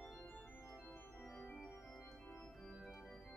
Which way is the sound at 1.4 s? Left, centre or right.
Left.